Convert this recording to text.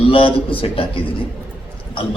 ಎಲ್ಲದಕ್ಕೂ ಸೆಟ್ ಹಾಕಿದ್ದೀನಿ. ಅಲ್ಲಿ.